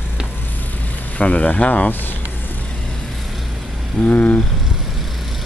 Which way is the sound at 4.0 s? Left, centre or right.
Left.